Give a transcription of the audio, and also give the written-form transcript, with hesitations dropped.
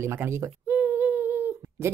Boleh makan lagi kot. Jadi.